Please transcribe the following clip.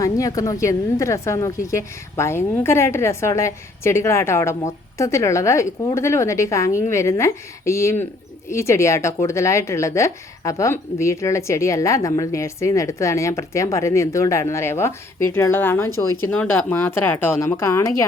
മഞ്ഞയൊക്കെ നോക്കി എന്ത് രസമാണ് നോക്കിക്കേ. ഭയങ്കരമായിട്ട് രസമുള്ള ചെടികളാട്ടോ അവിടെ മൊത്തത്തിലുള്ളത്. കൂടുതൽ വന്നിട്ട് ഈ ഹാങ്ങിങ് വരുന്ന ഈ ചെടിയാട്ടോ കൂടുതലായിട്ടുള്ളത്. അപ്പം വീട്ടിലുള്ള ചെടിയല്ല, നമ്മൾ നഴ്സറിയിൽ നിന്ന് എടുത്തതാണ്. ഞാൻ പ്രത്യേകം പറയുന്നത് എന്തുകൊണ്ടാണെന്ന് അറിയാമോ? വീട്ടിലുള്ളതാണോ എന്ന് ചോദിക്കുന്നതുകൊണ്ട് മാത്രം കേട്ടോ. നമുക്കാണെങ്കിൽ.